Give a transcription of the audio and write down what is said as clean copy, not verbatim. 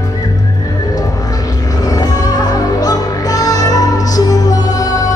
Vontade.